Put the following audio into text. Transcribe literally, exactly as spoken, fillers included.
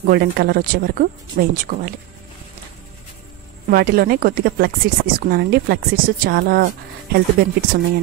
Golden colour వచ్చే వరకు వేయించుకోవాలి. వాటిలోనే కొద్దిగా ఫ్లక్స్ సీడ్స్ తీసుకున్నానండి. ఫ్లక్స్ సీడ్స్ చాలా హెల్త్ బెనిఫిట్స్ ఉన్నాయండి.